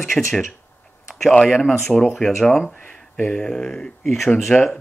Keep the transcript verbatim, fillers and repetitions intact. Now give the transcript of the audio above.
Keçir. Ki, ayəni mən sonra oxuyacağam. E, ilk öncə.